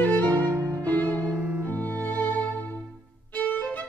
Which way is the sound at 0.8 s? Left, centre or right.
Left.